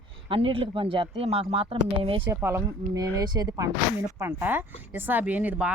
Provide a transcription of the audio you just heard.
అన్నిటికి పనిచేస్తాయి. మాకు మాత్రం మేము వేసే పొలం, మేము వేసేది పంట మినప పంట, ఇసాబీన్. ఇది బాగా.